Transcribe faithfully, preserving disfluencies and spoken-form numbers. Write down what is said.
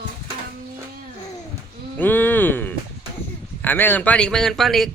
คำเนี่ย อืม อ่ะแม่เงินป้อนอีกแม่เงินป้อนอีก